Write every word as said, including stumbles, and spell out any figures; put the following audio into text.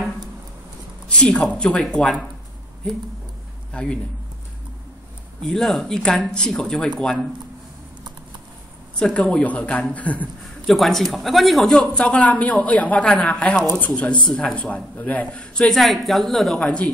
气孔就会关。诶，押韵呢？一热一干，气孔就会关，这跟我有何干？就关气孔，那关气孔就糟糕啦，没有二氧化碳啊，还好我储存四碳酸，对不对？所以在比较热的环境。